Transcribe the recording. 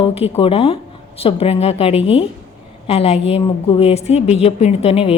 చౌకి కూడా శుభ్రంగా కడిగి అలాగే ముగ్గు వేసి బియ్య పిండితోనే.